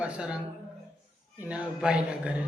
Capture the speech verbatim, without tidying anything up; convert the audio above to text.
આસારામ એના ભાઈના ઘરે.